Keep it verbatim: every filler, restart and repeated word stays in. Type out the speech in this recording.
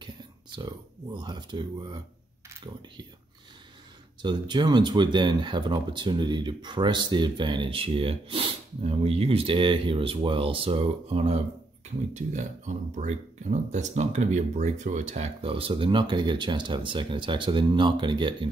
Can. So we'll have to uh, go into here. So the Germans would then have an opportunity to press the advantage here, and we used air here as well. So on a, can we do that on a break? I don't, that's not gonna be a breakthrough attack though, so they're not gonna get a chance to have the second attack, so they're not gonna get in.